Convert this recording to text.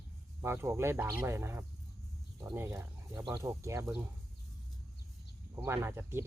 บ่าวโชคเลยดามไว้นะครับ ตอนนี้ก็เดี๋ยวบ่าวโชคแกะเบิง ผมว่าน่าจะติด